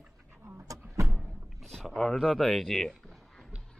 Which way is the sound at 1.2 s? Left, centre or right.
Centre.